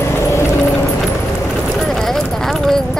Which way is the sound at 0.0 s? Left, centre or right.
Left.